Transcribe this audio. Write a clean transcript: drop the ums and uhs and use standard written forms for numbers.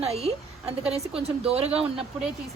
ఉన్నాయి, అందుకనేసి కొంచెం దూరగా ఉన్నప్పుడే తీసి.